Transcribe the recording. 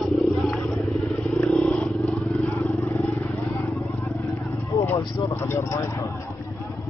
هو مال ستور خليه 40 حال.